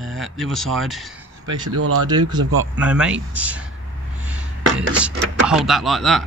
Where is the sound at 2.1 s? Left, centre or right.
Centre.